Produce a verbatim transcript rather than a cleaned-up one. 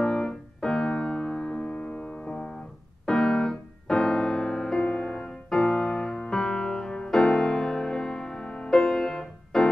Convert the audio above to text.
(no speech)